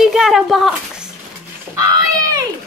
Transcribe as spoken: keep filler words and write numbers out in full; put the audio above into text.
We got a box. Oh, yay!